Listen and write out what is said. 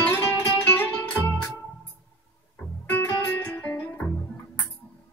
(no speech)